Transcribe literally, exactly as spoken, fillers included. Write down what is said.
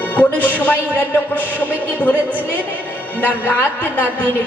কোন সময় হিরণ্যকশ্যপকে ধরেছিলেন না রাত না দিন।